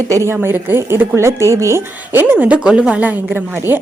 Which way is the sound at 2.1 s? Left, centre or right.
Right.